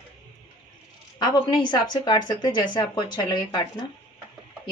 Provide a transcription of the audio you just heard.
आप अपने हिसाब से काट सकते हैं, जैसे आपको अच्छा लगे काटना।